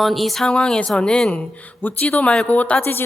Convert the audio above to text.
이 상황에서는 묻지도 말고 따지지도